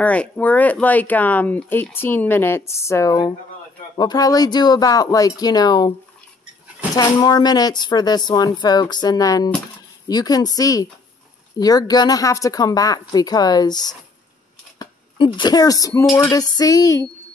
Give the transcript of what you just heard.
All right, we're at like 18 minutes, so we'll probably do about like, you know, 10 more minutes for this one, folks, and then you can see you're gonna have to come back because there's more to see.